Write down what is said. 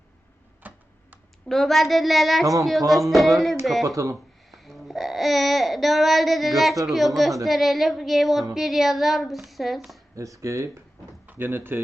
Normalde neler Tamam, çıkıyor puanını ver, gösterelim mi? Kapatalım. Normalde neler çıkıyor Göster o zaman, hadi. Gösterelim. Game Mode Tamam. 1 yazar mısın? Escape. Gene T.